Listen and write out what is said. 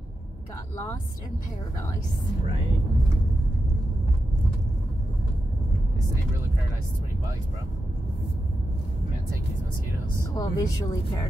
Got lost in paradise. Right. This ain't really paradise. Too many bugs, bro. Can't take these mosquitoes. Well, visually paradise.